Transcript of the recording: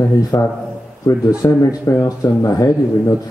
If I put the same experience on my head, you will not.